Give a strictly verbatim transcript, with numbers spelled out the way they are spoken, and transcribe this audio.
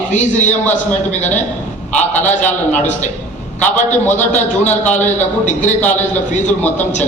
Fee reimbursement మీదనే ఆ కళాశాలలు నడుస్తాయి. కాబట్టి మొదట జూనియర్ కాలేజీలకు, డిగ్రీ కాలేజీల ఫీజులు మొత్తం చెల్లించాలి.